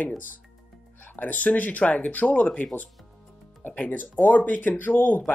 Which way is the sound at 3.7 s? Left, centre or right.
Left.